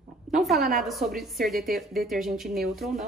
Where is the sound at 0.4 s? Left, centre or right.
Centre.